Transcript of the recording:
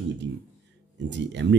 Wɔ din nti mmerɛ.